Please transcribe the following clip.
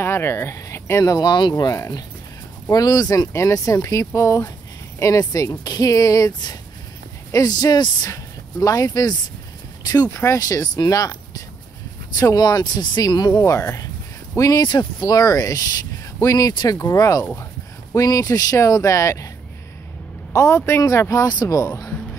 Matter in the long run. We're losing innocent people, innocent kids. It's just, life is too precious not to want to see more. We need to flourish. We need to grow. We need to show that all things are possible.